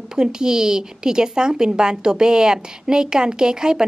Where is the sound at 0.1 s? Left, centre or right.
Right.